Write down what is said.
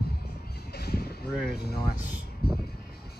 Really nice.